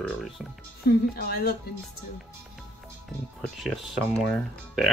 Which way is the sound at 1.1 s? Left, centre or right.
Left.